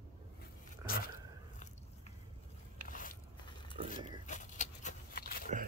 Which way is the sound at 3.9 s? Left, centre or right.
Left.